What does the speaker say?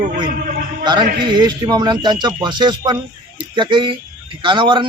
होईल, कारण की हे ST महामंडळ त्यांच्या बसेस पण इतक्या काही ठिकाणावर.